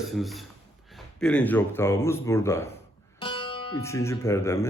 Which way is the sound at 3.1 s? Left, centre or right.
Centre.